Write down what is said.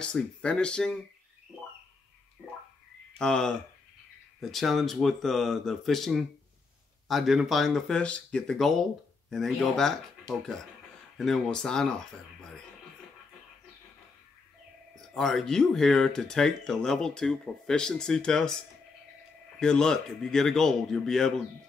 Actually finishing the challenge with the fishing, identifying the fish, get the gold, and then go back. Okay. And then we'll sign off, everybody. Are you here to take the level 2 proficiency test? Good luck. If you get a gold, you'll be able